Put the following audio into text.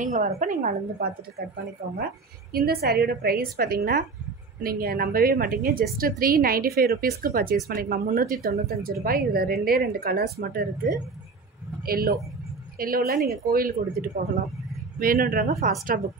நீங்கள் வரப்போ நீங்கள் அளந்து பார்த்துட்டு கட் பண்ணிக்கோங்க. இந்த சாரியோட ப்ரைஸ் பார்த்திங்கன்னா நீங்கள் நம்பவே மாட்டீங்க. ஜஸ்ட்டு 395 ருபீஸ்க்கு பர்ச்சேஸ் பண்ணிக்கலாம். 395 ரூபாய். இதில் ரெண்டே ரெண்டு கலர்ஸ் மட்டும் இருக்குது. எல்லோவில் நீங்கள் கோயில் கொடுத்துட்டு போகலாம். வேணுன்றவங்க ஃபாஸ்ட்டாக புக்.